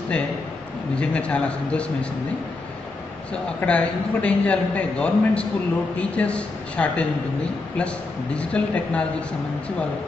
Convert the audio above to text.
చూస్తే నిజంగా చాలా సంతోషం వేసింది. సో అక్కడ ఇంకొకటి ఏం చేయాలంటే గవర్నమెంట్ స్కూల్లో టీచర్స్ షార్టేజ్ ఉంటుంది, ప్లస్ డిజిటల్ టెక్నాలజీకి సంబంధించి వాళ్ళు.